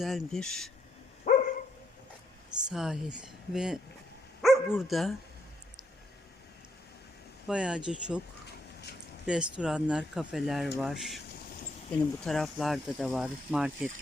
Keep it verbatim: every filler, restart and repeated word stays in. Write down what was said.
Güzel bir sahil ve burada bayağıca çok restoranlar, kafeler var. Yani bu taraflarda da var, market.